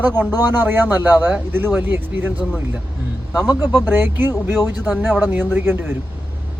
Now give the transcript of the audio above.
കൊണ്ടുപോകാൻ അറിയാന്നല്ലാതെ ഇതിൽ വലിയ എക്സ്പീരിയൻസ് ഒന്നും ഇല്ല. നമുക്കിപ്പോ ബ്രേക്ക് ഉപയോഗിച്ച് തന്നെ അവിടെ നിയന്ത്രിക്കേണ്ടി വരും.